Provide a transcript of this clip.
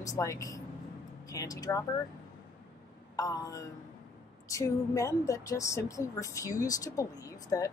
Like Panty Dropper, to men that just simply refuse to believe that